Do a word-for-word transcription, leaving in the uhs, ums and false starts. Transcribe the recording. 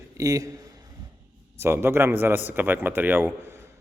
I co, dogramy zaraz kawałek materiału.